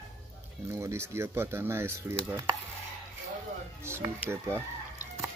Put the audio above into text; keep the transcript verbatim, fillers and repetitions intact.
You know this give your pot a nice flavor. Sweet pepper.